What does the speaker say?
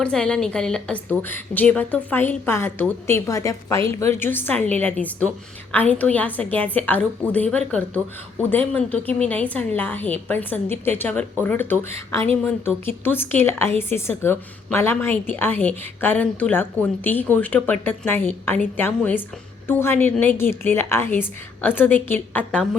जायला निघालेला असतो. जेव्हा तो फाईल पाहतो तेव्हा त्या फाईलवर ज्यूस सांडलेला दिसतो आणि तो या सगळ्याचे आरोप उदयवर करतो. उदय म्हणतो की मी नाही सांडला आहे, पण संदीप त्याच्यावर ओरडतो आणि म्हणतो की तूच केलं आहेस हे सगळं, मला माहिती आहे, कारण तुला कोणतीही गोष्ट पटत नाही आणि त्यामुळेच तू हा निर्णय घेतलेला आहेस, असं देखील आता.